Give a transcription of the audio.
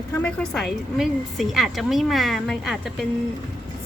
ถ้าไม่ค่อยใสไม่สีอาจจะไม่มา มันอาจจะเป็น